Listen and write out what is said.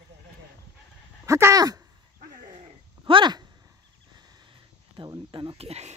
¡Acá! ¡Fuera! Esta bonita no quiere.